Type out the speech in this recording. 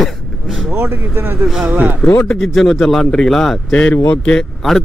Road kitchen வச்சிருக்கலாம்ல. Road kitchen வச்சிடலான்றீங்களா? சரி okay. அடுத்து.